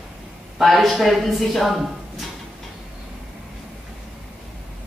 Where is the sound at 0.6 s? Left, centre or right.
Centre.